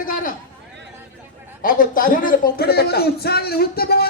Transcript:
ಹಾಗೂ ತಾರೀಖಿನ ಪಡೆಯ ಒಂದು ಉತ್ಸಾಹದಲ್ಲಿ ಉತ್ತಮವಾದ.